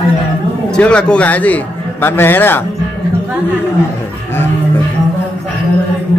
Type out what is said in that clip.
Trước là cô gái gì? Bán vé đấy à?